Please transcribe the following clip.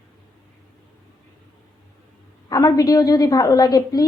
আমার ভিডিও যদি ভালো লাগে প্লিজ।